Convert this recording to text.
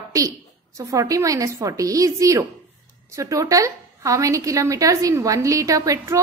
40. So 40 minus 40 is 0. So total how many kilometers in 1 liter petrol?